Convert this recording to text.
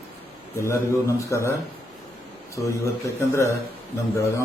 ಎಲ್ಲರಿಗೂ ನಮಸ್ಕಾರ. ಸೊ ಇವತ್ತು ಯಾಕಂದ್ರೆ ನಮ್ಮ ಬೆಳಗಾವಿ.